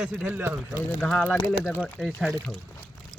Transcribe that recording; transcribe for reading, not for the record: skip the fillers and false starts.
এই যে ঘা লাগিলে দেখো এই সাইডে খাও।